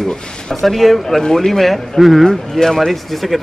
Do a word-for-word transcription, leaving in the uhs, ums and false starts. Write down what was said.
sir ये रंगोली में है, ये हमारी जिसे कहते